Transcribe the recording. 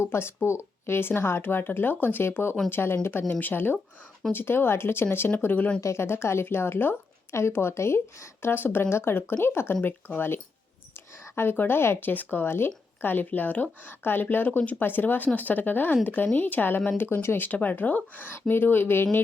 పసుపు వేసిన హాట్ వాటర్లో కొంతసేపు ఉంచాలండి, 10 నిమిషాలు ఉంచితే వాటిలో చిన్న చిన్న పురుగులు ఉంటాయి కదా కాలీఫ్లవర్లో, అవి పోతాయి. తర్వాత శుభ్రంగా కడుక్కొని పక్కన పెట్టుకోవాలి. అవి కూడా యాడ్ చేసుకోవాలి. కాలీఫ్లవర్ కొంచెం పసిరి వాసన వస్తుంది కదా, అందుకని చాలామంది కొంచెం ఇష్టపడరు. మీరు వేడి